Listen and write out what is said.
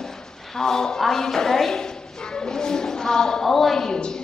How are you today? How old are you?